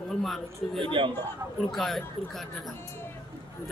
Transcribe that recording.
Moolu maŋ a retrouver pour ka a dadaa.